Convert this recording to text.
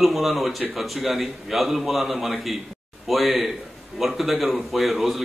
మూలాన వచ్చే ఖర్చు కానీ, వ్యాధుల మూలాన మనకి పోయే వర్క్ దగ్గర పోయే రోజులు.